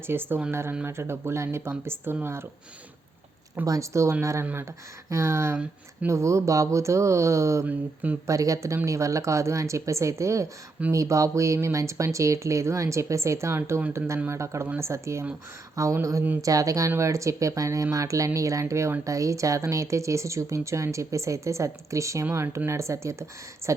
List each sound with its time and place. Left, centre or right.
0.1 s speech: right
3.7 s speech: right
7.7 s mantra: right
8.3 s speech: right